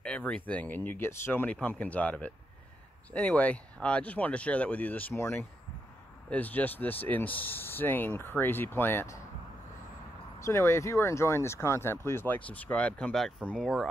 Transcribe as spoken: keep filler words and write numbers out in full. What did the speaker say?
everything, and you get so many pumpkins out of it. So anyway, I just wanted to share that with you this morning. It's just this insane, crazy plant. So anyway, if you are enjoying this content, please like, subscribe, come back for more.